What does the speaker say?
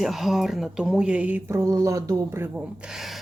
Гарна, тому я її пролила добривом.